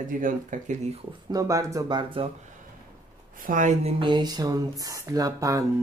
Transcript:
Dziewiątka kielichów. No bardzo, bardzo fajny miesiąc dla panny.